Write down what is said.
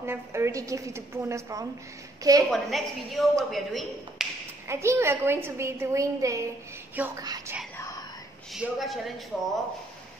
And I've already give you the bonus round. Okay. So for the next video, what we are doing? I think we are going to be doing the yoga challenge. Yoga challenge for?